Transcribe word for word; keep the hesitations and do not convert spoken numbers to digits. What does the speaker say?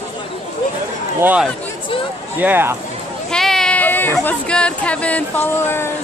Why? Yeah. Hey, what's good, Kevin followers?